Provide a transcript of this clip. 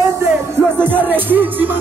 Los señores Regil.